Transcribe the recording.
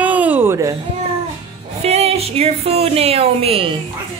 Food. Finish your food, Naomi.